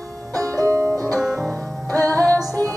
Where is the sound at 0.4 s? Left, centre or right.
Right.